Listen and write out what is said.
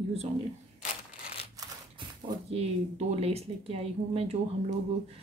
Use होंगे। और ये दो लेस लेके आई हूँ मैं, जो हम लोग।